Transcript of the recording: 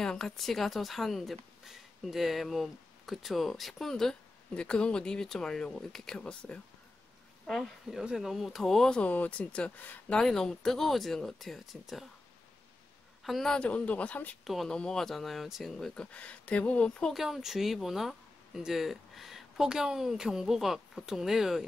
같이 가서 산 이제 뭐 그쵸, 식품들 이제 그런 거 리뷰 좀 하려고 이렇게 켜봤어요. 아, 요새 너무 더워서 진짜 날이 너무 뜨거워지는 것 같아요. 진짜 한낮에 온도가 30도가 넘어가잖아요. 지금 그러니까 대부분 폭염주의보나 이제 폭염경보가 보통 내려.